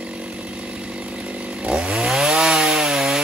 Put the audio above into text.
(no speech)